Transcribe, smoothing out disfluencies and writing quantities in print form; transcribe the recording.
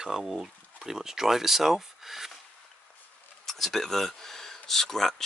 Car will pretty much drive itself. There's a bit of a scratch.